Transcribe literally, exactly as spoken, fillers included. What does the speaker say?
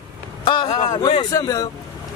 Ah, Masembe hayo.